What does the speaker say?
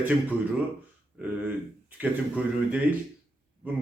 Tüketim kuyruğu, tüketim kuyruğu değil. Bunun